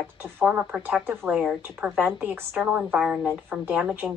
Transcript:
To form a protective layer to prevent the external environment from damaging.